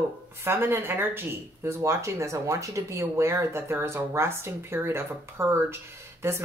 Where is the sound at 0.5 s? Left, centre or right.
Right.